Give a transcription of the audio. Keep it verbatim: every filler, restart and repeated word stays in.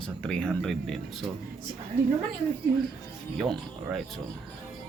Sa three hundred din. So, Si Ali naman, yung yun. Alright, so.